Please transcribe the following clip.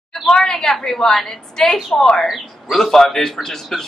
Good morning, everyone. It's day 4. We're the 5 days participants.